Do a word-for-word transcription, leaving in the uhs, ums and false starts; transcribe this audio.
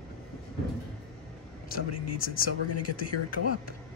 Somebody needs it, so we're gonna get to hear it go up.